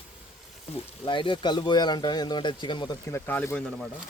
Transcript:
లైట్గా కళ్ళు పోయాలంటాను, ఎందుకంటే చికెన్ మొత్తం కింద కాలిపోయింది అనమాట.